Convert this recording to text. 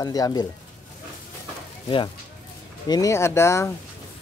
Diambil. Ya. Ini ada.